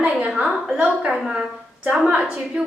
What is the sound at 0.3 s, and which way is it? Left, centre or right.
A woman's voice, centre.